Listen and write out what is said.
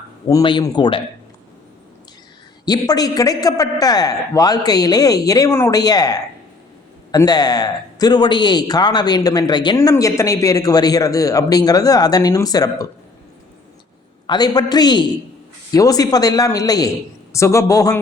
உண்மையும் கூட. இப்படி கிடைக்கப்பட்ட வாழ்க்கையிலே இறைவனுடைய அந்த திருவடியை காண வேண்டும் என்ற எண்ணம் எத்தனை பேருக்கு வருகிறது அப்படிங்கிறது அதனினும் சிறப்பு. அதை பற்றி யோசிப்பதெல்லாம் இல்லையே. சுகபோகங்கள்.